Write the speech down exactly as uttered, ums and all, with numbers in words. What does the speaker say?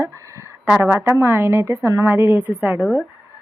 తర్వాత మా ఆయన అయితే సున్నం అది వేసేసాడు.